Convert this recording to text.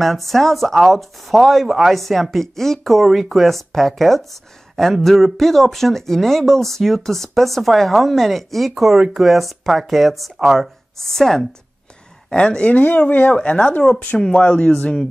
Sends out 5 ICMP echo request packets, and the repeat option enables you to specify how many echo request packets are sent. And in here we have another option while using